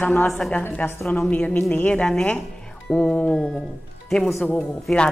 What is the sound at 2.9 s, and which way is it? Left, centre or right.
Speech, left.